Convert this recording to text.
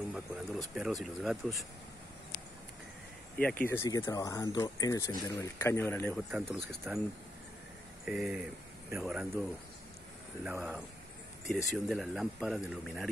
Vacunando los perros y los gatos. Y aquí se sigue trabajando en el sendero del Cañaveralejo, tanto los que están mejorando la dirección de las lámparas de luminaria.